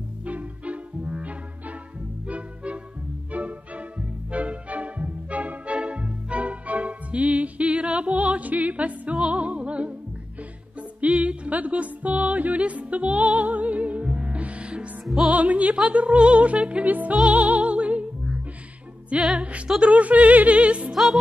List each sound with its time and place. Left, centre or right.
0.2 s music: right
15.7 s speech: right
16.8 s music: right
19.8 s speech: right
20.9 s music: centre